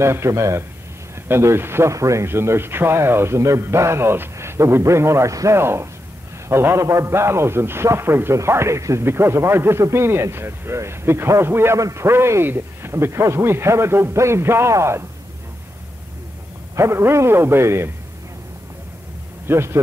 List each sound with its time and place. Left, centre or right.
0.0 s a man's voice: right
16.7 s a man's voice: right
19.4 s speech: right